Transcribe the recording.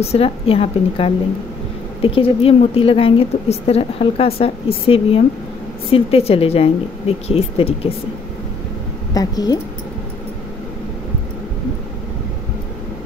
दूसरा यहाँ पे निकाल लेंगे। देखिए जब ये मोती लगाएंगे तो इस तरह हल्का सा इससे भी हम सिलते चले जाएंगे, देखिए इस तरीके से, ताकि ये।